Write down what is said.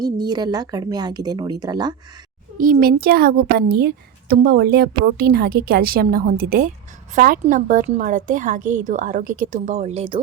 ನೀರೆಲ್ಲ ಕಡಿಮೆ ಆಗಿದೆ ನೋಡಿದ್ರಲ್ಲ. ಈ ಮೆಂತ್ಯ ಹಾಗೂ ಪನ್ನೀರ್ ತುಂಬ ಒಳ್ಳೆಯ ಪ್ರೋಟೀನ್ ಹಾಗೆ ಕ್ಯಾಲ್ಶಿಯಂನ ಹೊಂದಿದೆ. ಫ್ಯಾಟ್ನ ಬರ್ನ್ ಮಾಡುತ್ತೆ, ಹಾಗೆ ಇದು ಆರೋಗ್ಯಕ್ಕೆ ತುಂಬ ಒಳ್ಳೆಯದು.